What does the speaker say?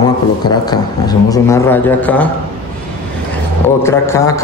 Vamos a colocar acá, hacemos una raya acá, otra acá.